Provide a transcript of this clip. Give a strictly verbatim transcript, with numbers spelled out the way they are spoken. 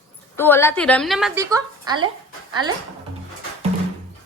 તું ઓલાથી રમને મત દીકો. આલે આલે.